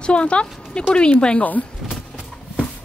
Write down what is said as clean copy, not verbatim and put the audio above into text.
Så Anton, nu går du in på en gång.